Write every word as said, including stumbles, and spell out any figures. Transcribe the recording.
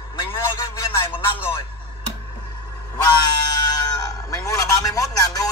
Mình mua cái viên này một năm rồi và mình mua là ba mươi mốt ngàn đô.